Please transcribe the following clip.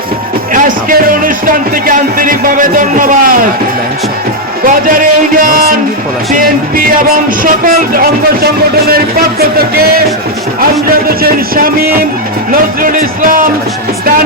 আজকের অনুষ্ঠান থেকে আন্তরিকভাবে ধন্যবাদ। গজারিয়া ইউনিয়ন বিএনপি এবং সকল অঙ্গ সংগঠনের পক্ষ থেকে আমজাদ হোসেন শামীম, নজরুল ইসলাম।